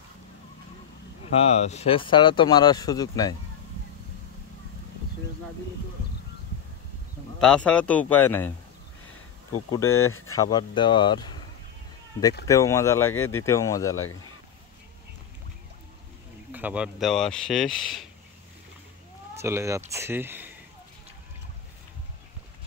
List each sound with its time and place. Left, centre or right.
1.4 s speech: left
7.3 s speech: centre
9.7 s speech: centre
12.4 s speech: centre
16.5 s speech: centre
19.3 s speech: centre